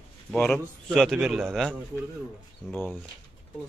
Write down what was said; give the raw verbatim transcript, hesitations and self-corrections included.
Borib tuzatib beriladi, ha? Ko'rib beraveramiz. Bo'ldi.